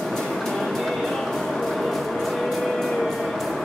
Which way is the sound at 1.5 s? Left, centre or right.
Centre.